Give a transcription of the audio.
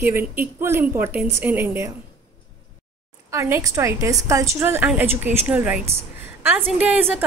Given equal importance in India. Our next right is cultural and educational rights. As India is a